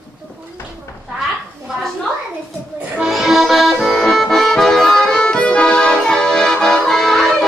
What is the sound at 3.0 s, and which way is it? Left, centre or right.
Accordion, centre.